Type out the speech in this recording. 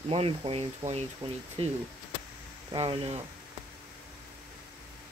one point in 2022. I don't know.